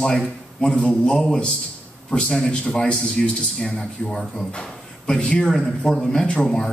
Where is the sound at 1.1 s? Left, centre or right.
Centre.